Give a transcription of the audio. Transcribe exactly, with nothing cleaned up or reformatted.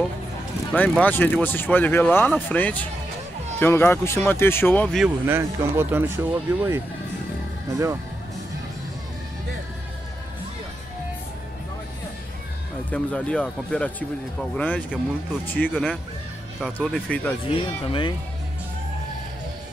Lá embaixo, gente, vocês podem ver lá na frente, tem um lugar que costuma ter show ao vivo, né? Estão botando show ao vivo aí. Entendeu? Aí temos ali, ó, a cooperativa de Pau Grande, que é muito antiga, né? Tá toda enfeitadinha também.